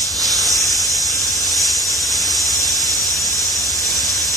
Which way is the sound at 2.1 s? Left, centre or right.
Centre.